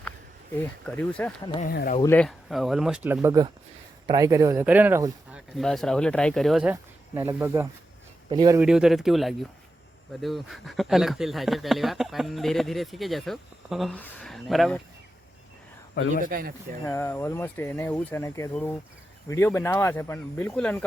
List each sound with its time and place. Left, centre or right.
0.9 s speech: centre
1.6 s speech: left
2.0 s speech: centre
5.5 s speech: centre
8.3 s speech: right
8.5 s speech: centre
16.2 s speech: right
16.8 s speech: centre